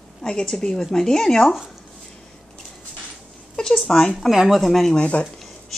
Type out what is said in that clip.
I get to be with my Daniel, which is fine. I mean, I'm with him anyway, but.